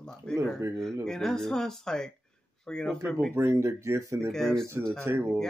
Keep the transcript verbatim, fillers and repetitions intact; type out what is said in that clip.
A lot bigger. A little bigger, a little You know, bigger. So it's like, for, you know, for Well, people me, bring their gift and they bring it to the table.